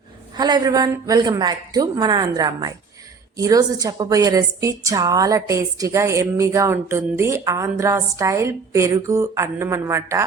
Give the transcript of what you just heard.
Hello everyone, welcome back to మన ఆంధ్ర అమ్మాయి. ఈరోజు చెప్పబోయే రెసిపీ చాలా టేస్టీగా ఎమ్మీగా ఉంటుంది. ఆంధ్ర స్టైల్ పెరుగు అన్నం అనమాట.